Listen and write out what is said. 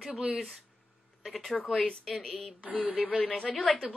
Two blues, like a turquoise and a blue. They're really nice. I do like the blue.